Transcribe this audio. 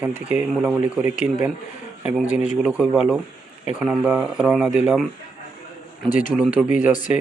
এখান থেকে মূলামূলি করে কিনবেন এবং জিনিসগুলো খুবই ভালো। এখন আমরা রওনা দিলাম যে ঝুলন্ত ব্রিজ আছে।